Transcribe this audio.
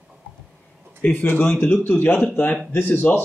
If we're going to look to the other type, this is also